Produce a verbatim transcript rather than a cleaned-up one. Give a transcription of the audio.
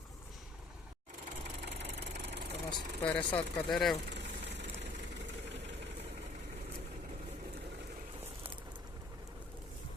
У нас пересадка дерев.